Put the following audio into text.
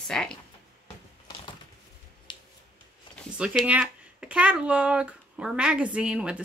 Say. He's looking at a catalog or magazine with the